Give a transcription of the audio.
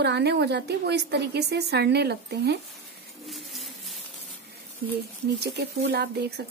पुराने हो जाते हैं वो इस तरीके से सड़ने लगते हैं। ये नीचे के फूल आप देख सकते।